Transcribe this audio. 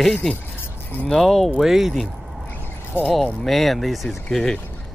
Waiting, no waiting. Oh man, this is good.